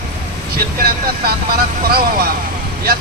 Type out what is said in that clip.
शेतकऱ्यांचा सातबारा कोरा व्हावा. या.